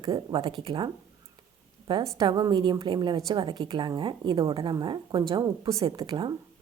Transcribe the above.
வதக்கிக்கலாம். இப்போ ஸ்டவ்வை மீடியம் ஃப்ளேமில் வச்சு வதக்கிக்கலாங்க. இதோட நம்ம கொஞ்சம் உப்பு சேர்த்துக்கலாம்.